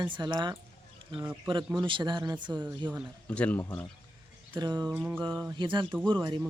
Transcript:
माणसाला परत मनुष्य धारणाचं हे होणार, जन्म होणार. तर मग हे झालं होतं गुरुवारी. मग.